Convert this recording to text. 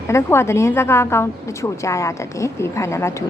နောက်တစ်ခုကသတင်းစကားကောင်းတချို့ကြားရတတ်တယ်ဒီ pile number 2။